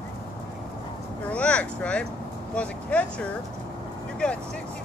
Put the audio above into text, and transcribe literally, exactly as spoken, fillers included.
They're relaxed, right? Well, as a catcher, you've got sixty.